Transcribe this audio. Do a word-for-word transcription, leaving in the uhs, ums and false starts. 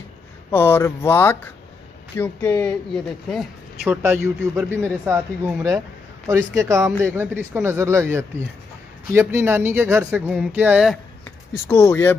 और वाक, क्योंकि ये देखें छोटा यूट्यूबर भी मेरे साथ ही घूम रहा है और इसके काम देख लें, फिर इसको नज़र लग जाती है। ये अपनी नानी के घर से घूम के आया है, इसको हो गया है।